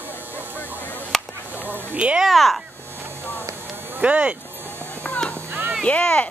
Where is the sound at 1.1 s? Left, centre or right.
Centre.